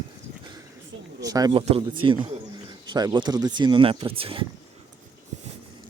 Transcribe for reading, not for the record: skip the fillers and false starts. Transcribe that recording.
Шайба традиційно не працює.